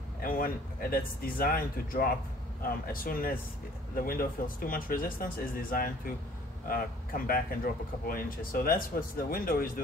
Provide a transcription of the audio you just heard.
And when that's designed to drop, as soon as the window feels too much resistance, is designed to come back and drop a couple of inches. So that's what the window is doing.